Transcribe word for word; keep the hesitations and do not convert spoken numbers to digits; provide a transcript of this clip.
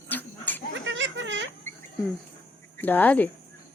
ಹ್ಮ್ ದಾದಿ.